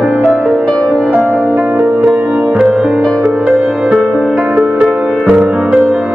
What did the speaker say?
(no speech)